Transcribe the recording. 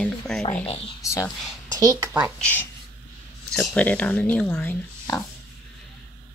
And Friday. Friday. So take lunch. So put it on a new line. Oh.